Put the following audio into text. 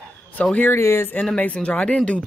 So here it is in the mason jar. I didn't do